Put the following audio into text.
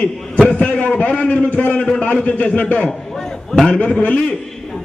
చిరస్థాయిగా ఒక భవనాన్ని నిర్మించుకోవాలనేటువంటి ఆలోచన చేసినట్టు దాని మీదకు వెళ్ళి.